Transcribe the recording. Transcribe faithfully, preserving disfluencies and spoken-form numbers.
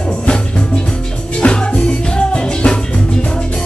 Avião.